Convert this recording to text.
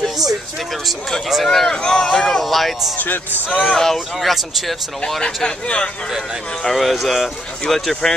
I think there were some cookies in there. There go the lights. Chips. We got some chips and a water too. You let your parents.